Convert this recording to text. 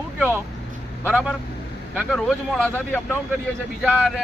શું કહો, બરાબર? કારણ કે રોજ મોડાસાથી અપડાઉન કરીએ છીએ, બીજા.